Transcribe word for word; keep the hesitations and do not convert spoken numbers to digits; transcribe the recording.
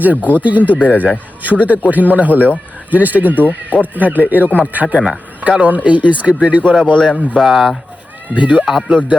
গতি কিন্তু বেড়ে যায়। শুরুতে কঠিন মনে হলেও জিনিসটা কিন্তু করতে থাকলে এরকম আর থাকে না। কারণ এই স্ক্রিপ্ট রেডি করা বলেন বা ভিডিও আপলোড দেওয়া।